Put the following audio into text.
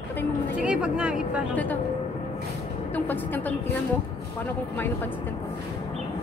Patay mo muna. Sige, wag na ipa. Ito. Itong pansit canton, tingnan mo. Paano kung kumain ng pansit canton.